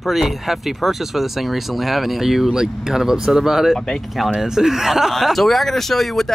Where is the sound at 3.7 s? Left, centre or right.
Centre.